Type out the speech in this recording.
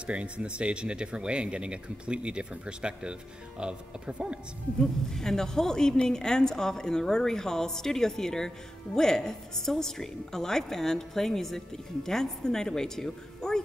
Experiencing the stage in a different way and getting a completely different perspective of a performance. And the whole evening ends off in the Rotary Hall Studio Theatre with Soulstream, a live band playing music that you can dance the night away to, or you